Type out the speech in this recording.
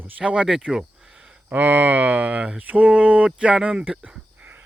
사과대추. 소자는.